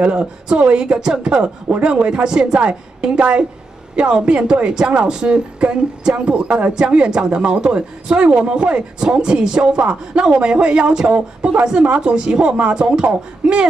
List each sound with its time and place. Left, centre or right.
0.0 s speech: right
0.9 s speech: centre